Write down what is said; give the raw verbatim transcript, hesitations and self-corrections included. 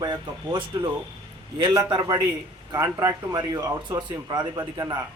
ముప్పై ఒక్క పోస్టులు ఏళ్ల తరబడి కాంట్రాక్టు మరియు అవుట్సోర్సింగ్ ప్రాతిపదికన.